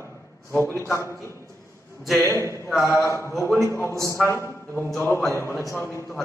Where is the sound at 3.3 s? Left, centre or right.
Centre.